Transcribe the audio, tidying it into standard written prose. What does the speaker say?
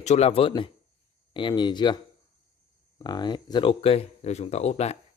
Chốt la vớt này, anh em nhìn chưa? Đấy, rất ok. Rồi chúng ta ốp lại.